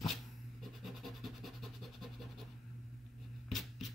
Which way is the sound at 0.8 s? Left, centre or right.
Centre.